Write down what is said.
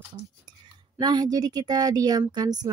Nah, jadi kita diamkan.